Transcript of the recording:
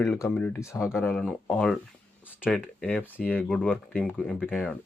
Community సహకారాలను all state AFCA good work టీమ్కు ఎంపికయ్యాడు.